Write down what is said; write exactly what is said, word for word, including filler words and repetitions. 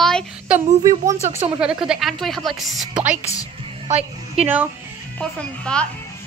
The movie ones look so much better because they actually have like spikes, like, you know, apart from that.